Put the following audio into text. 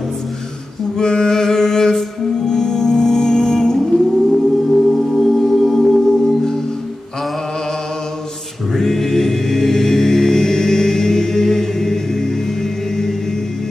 Were full of spring.